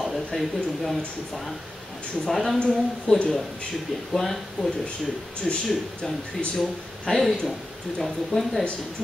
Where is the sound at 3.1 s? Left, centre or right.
Left.